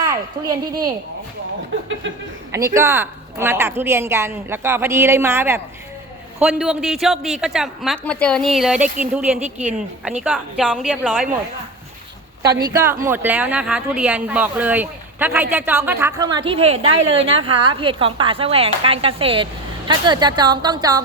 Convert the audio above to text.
ทุเรียนที่นี่ อันนี้ก็มาตัดทุเรียนกัน แล้วก็พอดีเลยมาแบบ คนดวงดีโชคดีก็จะมักมาเจอนี่เลยได้กินทุเรียนที่กิน อันนี้ก็จองเรียบร้อยหมด ตอนนี้ก็หมดแล้วนะคะ ทุเรียนบอกเลย ถ้าใครจะจองก็ทักเข้ามาที่เพจได้เลยนะคะ เพจของป่าแสวงการเกษตร ถ้าเกิดจะจองต้องจอง